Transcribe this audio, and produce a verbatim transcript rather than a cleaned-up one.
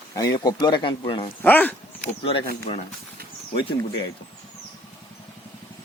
ನನಗೆ ಕೊಪ್ಲೋರೆ ಕಾಣ್ಬಿಡೋಣ. ಹಾ. ಕೊಪ್ಲೋರೆ ಕಾಣ್ಬಿಡೋಣ, ಹೋಯ್ತೀನಿ ಬಿಟ್ಟು ಆಯ್ತು.